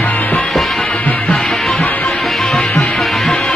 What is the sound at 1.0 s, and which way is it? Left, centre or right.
Music, left.